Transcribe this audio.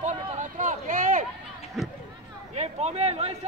Pome para atrás, bien. Bien, Pomelo, ese.